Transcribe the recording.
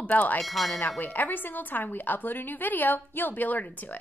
Bell icon, and that way every single time we upload a new video, you'll be alerted to it.